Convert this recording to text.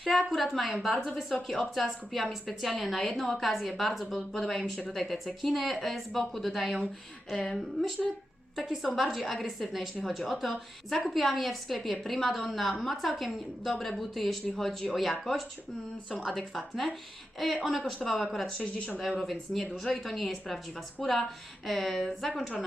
Te akurat mają bardzo wysoki obcas, kupiłam je specjalnie na jedną okazję, bardzo podobają mi się tutaj te cekiny z boku, dodają, myślę, takie są bardziej agresywne, jeśli chodzi o to. Zakupiłam je w sklepie Primadonna, ma całkiem dobre buty, jeśli chodzi o jakość, są adekwatne. One kosztowały akurat 60 euro, więc niedużo i to nie jest prawdziwa skóra. Zakończona.